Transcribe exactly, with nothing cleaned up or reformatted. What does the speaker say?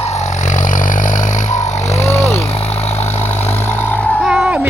โอ้ อ้ามี